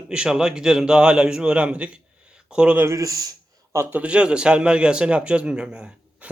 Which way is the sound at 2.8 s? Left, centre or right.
Right.